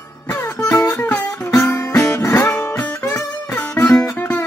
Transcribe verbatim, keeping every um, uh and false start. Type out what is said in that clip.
(no speech)